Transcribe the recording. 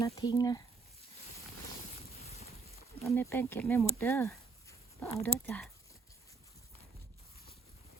นะทิ้งนะ ว่าแม่แป้งเก็บไม่หมดเด้อ บ่เอาเด้อจ้ะ